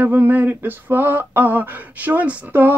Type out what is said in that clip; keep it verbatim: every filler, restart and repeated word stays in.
Never made it this far. Shooting star.